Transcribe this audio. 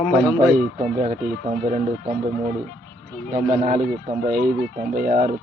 90, 91, 92, 93, 94, 95, 96.